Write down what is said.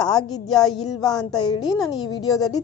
ಆಗಿದೆಯಾ ಇಲ್ವಾ ಅಂತ ಹೇಳಿ ನಾನು ಈ ವಿಡಿಯೋದಲ್ಲಿ.